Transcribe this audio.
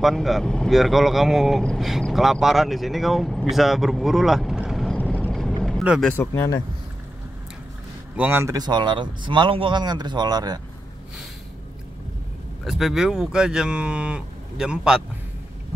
Enggak, biar kalau kamu kelaparan di sini kamu bisa berburu lah. Udah besoknya nih, gua ngantri solar. Semalam gua kan ngantri solar ya. SPBU buka jam 4.